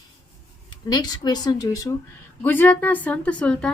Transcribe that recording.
Next question જોઈશું. ગુજરાતના સંત સુલતાન.